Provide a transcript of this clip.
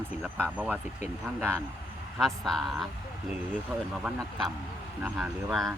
ศิลปะบ่ว่าสิเป็นทางด้านภาษา หรือเขาเอิ้นว่าวรรณกรรมนะคะหรือว่า